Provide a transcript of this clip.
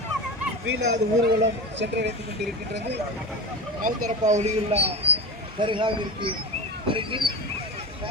மீலாது ஊர்வலம் சென்றடைந்து கொண்டிருக்கின்றது. ராவுத்தரப்பா ஒலியுல்லா தர்காவிற்கு அருகில்.